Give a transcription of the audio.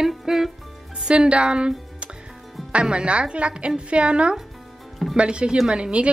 Hinten sind dann einmal Nagellackentferner, weil ich ja hier meine Nägel